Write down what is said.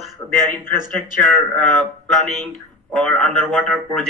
their infrastructure planning or underwater projects.